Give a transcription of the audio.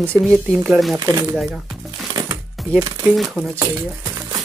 में ये 3 कलर में आपको मिल जाएगा। ये पिंक होना चाहिए।